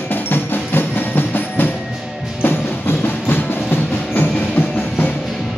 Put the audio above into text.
(no speech)